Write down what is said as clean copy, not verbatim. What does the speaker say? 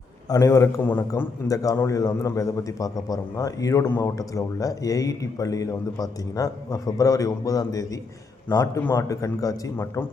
அனைவருக்கும் வணக்கம். இந்த காணொலியில் வந்து நம்ம எதை பற்றி பார்க்க போகிறோம்னா, ஈரோடு மாவட்டத்தில் உள்ள ஏஇடி பள்ளியில் வந்து பார்த்திங்கன்னா பிப்ரவரி 9ஆம் தேதி நாட்டு மாட்டு கண்காட்சி மற்றும்